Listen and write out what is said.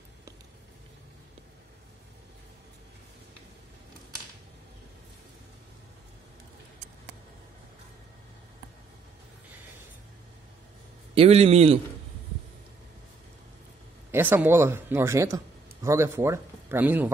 Eu elimino essa mola nojenta, joga fora. Pra mim não